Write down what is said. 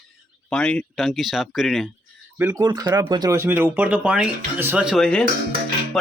પાણી ટાંકી સાફ કરીને બિલકુલ ખરાબ કચરો હોય છે મિત્રો. ઉપર તો પાણી સ્વચ્છ હોય છે.